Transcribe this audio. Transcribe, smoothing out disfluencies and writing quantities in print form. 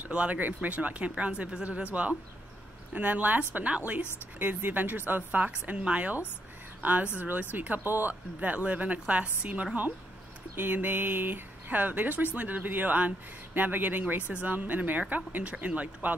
A lot of great information about campgrounds they visited as well. And then last but not least is The Adventures of Fox and Miles. This is a really sweet couple that live in a Class C motorhome, and they just recently did a video on navigating racism in America while